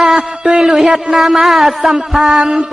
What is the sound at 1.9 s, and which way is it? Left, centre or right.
Speech, centre.